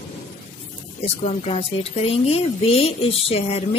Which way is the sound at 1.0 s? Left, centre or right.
Left.